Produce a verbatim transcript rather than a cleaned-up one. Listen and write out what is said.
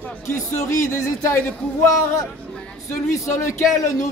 Qui se rit des États et des pouvoirs, celui sur lequel nos